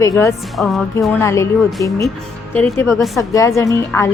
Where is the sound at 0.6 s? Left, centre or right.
Centre.